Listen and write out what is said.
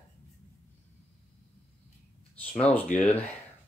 Smells good.